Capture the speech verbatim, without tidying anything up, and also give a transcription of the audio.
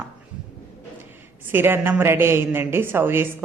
సిరన్నం ready అయిందండి. Serve చేసుకో.